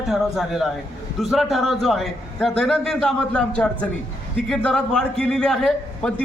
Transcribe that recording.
ठराव झालेला आहे. दुसरा ठराव जो आहे, त्या दैनंदिन कामातल्या आमच्या अडचणी, तिकीट दरात वाढ केलेली आहे, पण ती.